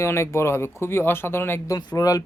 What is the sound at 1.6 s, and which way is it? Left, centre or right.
Speech, left.